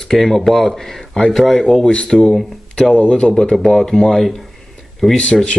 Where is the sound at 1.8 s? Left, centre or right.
Centre.